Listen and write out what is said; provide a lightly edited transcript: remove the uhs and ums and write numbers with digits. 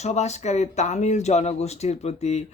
বসবাসকারী তামিল জনগোষ্ঠীর প্রতি।